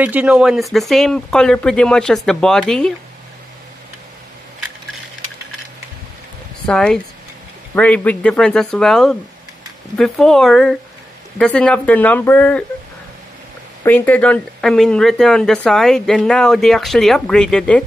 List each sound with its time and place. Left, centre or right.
0.0 s speech: centre
6.6 s speech: centre
13.8 s speech: centre